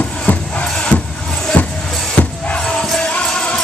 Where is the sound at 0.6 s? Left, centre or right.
Centre.